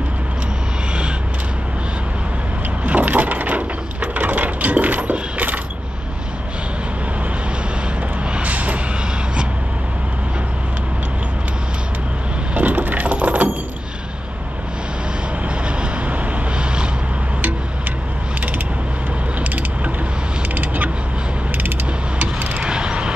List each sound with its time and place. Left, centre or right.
2.8 s a sound: right
4.1 s coin: right
8.4 s vehicle: right
12.5 s coin: right
20.5 s vehicle: right
22.6 s a sound: right